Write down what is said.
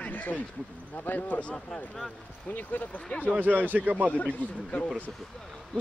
Стоишь, смотри. Давай направить. У них это последний. Все, все команды бегут, блин, ёпрст. Ну.